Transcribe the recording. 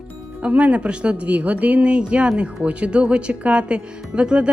В мене пройшло 2 години, я не хочу довго чекати. Викладаю.